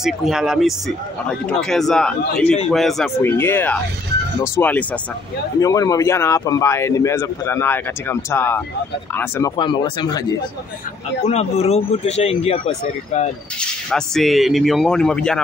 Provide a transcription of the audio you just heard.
Siku ya Alhamisi watajitokeza ili kuweza kuingia? Ndo swali sasa. Ni miongoni mwa vijana hapa ambaye nimeweza kupata naye katika mtaa, anasema kwamba, unasemaje? Hakuna vurugu, tushaingia kwa serikali. Basi ni miongoni mwa vijana.